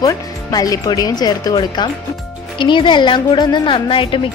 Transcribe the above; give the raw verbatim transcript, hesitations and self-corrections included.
Spoon മല്ലിപ്പൊടിയും ചേർത്ത് കൊടുക്കാം. ഇനി ഇതെല്ലാം കൂടെ ഒന്ന് നന്നായിട്ട് മിക്സ്.